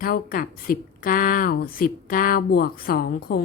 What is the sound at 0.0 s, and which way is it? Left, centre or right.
Speech, left.